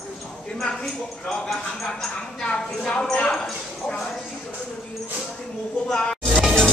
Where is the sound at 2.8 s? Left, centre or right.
Centre.